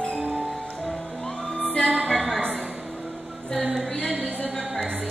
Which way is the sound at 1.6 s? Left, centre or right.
Left.